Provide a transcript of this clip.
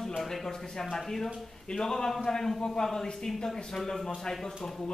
Los récords que se han batido, y luego vamos a ver un poco algo distinto, que son los mosaicos con cubos.